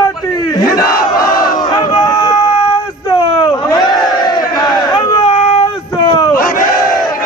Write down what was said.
जिंदाबाद। आवाज दो, आवाज दो।